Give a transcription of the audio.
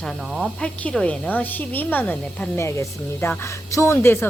5,000원, 8kg에는 12만원에 판매하겠습니다. 좋은 데서.